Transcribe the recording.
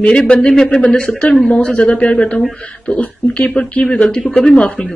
मेरे बंदे में अपने बंदे 70 माओं से ज्यादा प्यार करता हूँ, तो उनके ऊपर की हुई गलती को कभी माफ नहीं।